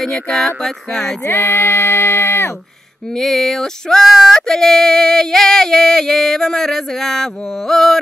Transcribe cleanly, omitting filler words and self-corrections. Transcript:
Подходил, мил шутливым разговором.